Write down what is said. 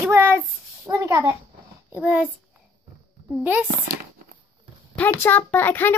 It was, let me grab it. It was this pet shop, but I kind of